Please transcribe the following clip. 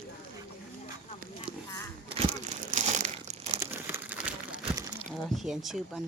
แล้วก็เขียนชื่อบัญ